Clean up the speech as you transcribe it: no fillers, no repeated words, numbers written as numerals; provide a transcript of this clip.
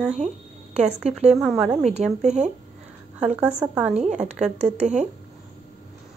है। गैस की फ्लेम हमारा मीडियम पे है। हल्का सा पानी ऐड कर देते हैं।